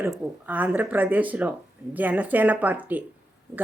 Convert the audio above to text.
ఆంధ్రప్రదేశ్లో జనసేన పార్టీ.